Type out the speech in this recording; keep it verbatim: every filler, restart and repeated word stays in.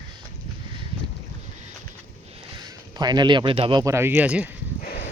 Finally આપણે ધાબા ઉપર આવી ગયા છીએ.